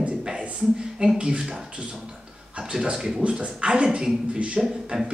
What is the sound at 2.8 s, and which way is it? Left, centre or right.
Speech, centre.